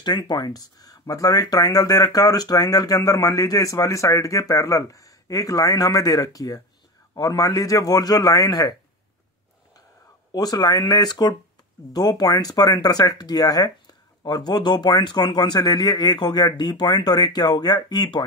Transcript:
Points. मतलब एक triangle दे रखा है और इस ट्राइंगल के अंदर मान लीजिए इस वाली साइड के पैरेलल एक लाइन हमें दे रखी है और मान लीजिए वो जो लाइन है उस लाइन ने इसको दो पॉइंट्स पर इंटरसेक्ट किया है और वो दो पॉइंट्स कौन कौन से ले लिए, एक हो गया डी पॉइंट और एक क्या हो गया ई पॉइंट।